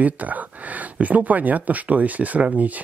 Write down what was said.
Цветах. То есть, ну, понятно, что если сравнить